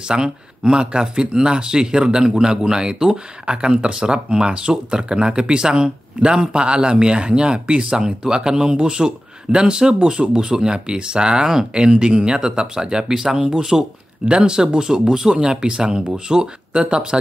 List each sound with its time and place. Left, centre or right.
0.1 s speech: right
13.4 s speech: right